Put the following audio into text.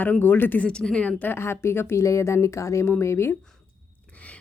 Gold తీసిచ్చినా నేను అంత హ్యాపీగా ఫీల్ అయ్యేదాన్ని కాదేమో మేబీ.